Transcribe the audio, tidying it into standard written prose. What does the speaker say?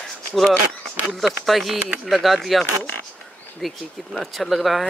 पूरा गुलदस्ता ही लगा दिया हो। देखिए कितना अच्छा लग रहा है।